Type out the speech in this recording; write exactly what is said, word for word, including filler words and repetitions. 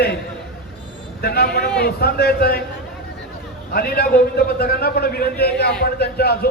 त्यांना आपण प्रोत्साहन द्यायचं आहे. आलेल्या गोविंद पथकांना पण विनंती आहे की आपण त्यांच्या आजूबाजूला.